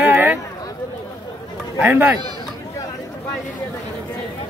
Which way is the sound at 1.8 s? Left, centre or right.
Right.